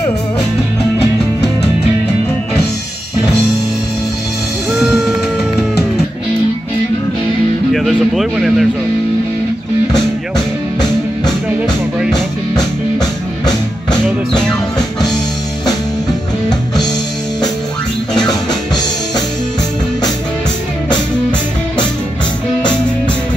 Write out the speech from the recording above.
Yeah, there's a blue one and there's a yellow one. You know this one, Brady, don't you? You know this song?